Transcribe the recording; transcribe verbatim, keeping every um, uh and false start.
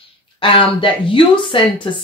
um, that you send to.